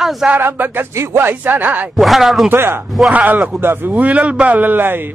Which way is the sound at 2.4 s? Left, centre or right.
Right.